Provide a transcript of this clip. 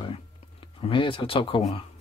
From here to the top corner.